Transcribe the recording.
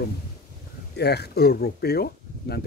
Echt europeo, nan.